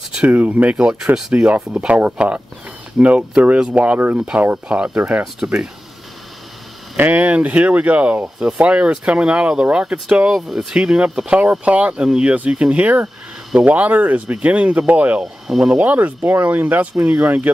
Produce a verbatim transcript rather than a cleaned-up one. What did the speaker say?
To make electricity off of the power pot. Note, there is water in the power pot. There has to be. And here we go. The fire is coming out of the rocket stove. It's heating up the power pot, and as you can hear, the water is beginning to boil. And when the water is boiling, that's when you're going to get